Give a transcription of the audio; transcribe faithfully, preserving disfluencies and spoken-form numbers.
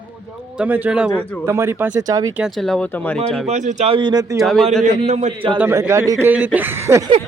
તમે ચડાવો. તમારી પાસે ચાવી ક્યાં છે? લાવો તમારી ચાવી. અમારી પાસે ચાવી નથી. અમારી ચાવી નથી. એમનેમ જ ચાલે. તો તમે ગાડી કઈ રીતે?